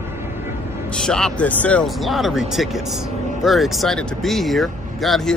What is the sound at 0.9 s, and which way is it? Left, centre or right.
Speech, centre.